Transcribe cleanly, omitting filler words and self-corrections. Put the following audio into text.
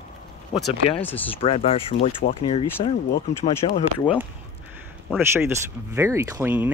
What's up, guys? This is Brad Byers from Lake Tawakoni RV Center. Welcome to my channel. I hope you're well. I wanted to show you this very clean